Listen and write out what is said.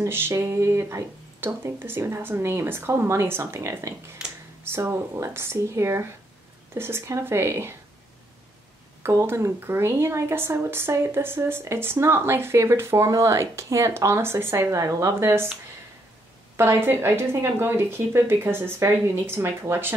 In the shade, I don't think this even has a name. It's called Money something, I think. So let's see here. This is kind of a golden green, I guess I would say this is. It's not my favorite formula. I can't honestly say that I love this, but I do think I'm going to keep it because it's very unique to my collection.